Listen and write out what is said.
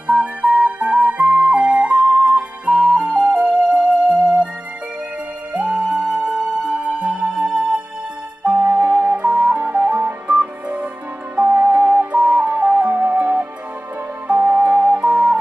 (no speech)